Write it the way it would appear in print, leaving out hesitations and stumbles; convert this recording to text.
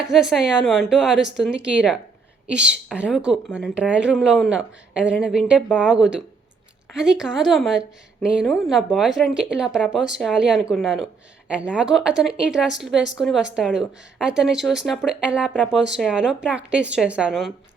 Success అయ్యాను అంటూ అరుస్తుంది కీరా. ఇష్, అరవకు, మనం ట్రయల్ రూమ్లో ఉన్నాం, ఎవరైనా వింటే బాగోదు. అది కాదు అమర్, నేను నా బాయ్ ఫ్రెండ్కి ఇలా ప్రపోజ్ చేయాలి అనుకున్నాను. ఎలాగో అతను ఈ డ్రెస్లు వేసుకుని వస్తాడు. అతన్ని చూసినప్పుడు ఎలా ప్రపోజ్ చేయాలో ప్రాక్టీస్ చేశాను.